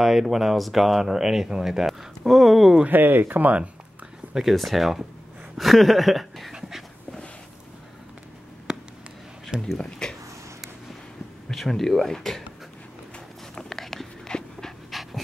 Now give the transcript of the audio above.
When I was gone or anything like that. Oh, hey, come on. Look at his tail. Which one do you like? Which one do you like?